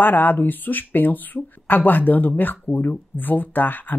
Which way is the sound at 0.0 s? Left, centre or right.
Left.